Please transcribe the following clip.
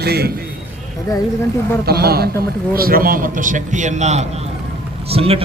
ಅದೇ 5 ಗಂಟೆಗೆ ಬರುತ್ತೆ, ತಮ್ಮ 6 ಗಂಟೆ ಮಟ್ಟಿಗೆ ಊರಾಗ. ಶ್ರಮ ಮತ್ತು ಶಕ್ತಿಯನ್ನ ಸಂಘಟನೆ.